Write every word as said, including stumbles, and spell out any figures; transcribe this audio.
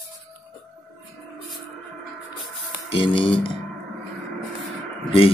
Ini.